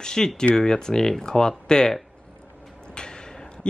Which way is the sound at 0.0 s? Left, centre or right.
Left.